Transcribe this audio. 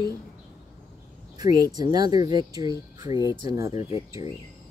Creates another victory, creates another victory.